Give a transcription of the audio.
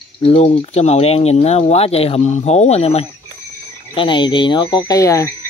Luôn cái màu đen nhìn nó quá trời hùm hố anh em ơi. Cái này thì nó có cái.